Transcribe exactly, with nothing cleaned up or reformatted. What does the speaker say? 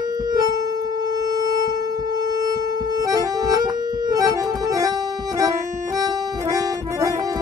(no speech)